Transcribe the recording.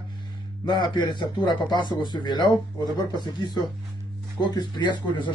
Na, apie receptūrą papasakosiu vėliau, o dabar pasakysiu, kokius prieskonius aš.